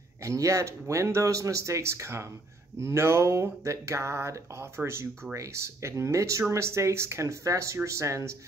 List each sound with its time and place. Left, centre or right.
0.2 s speech: right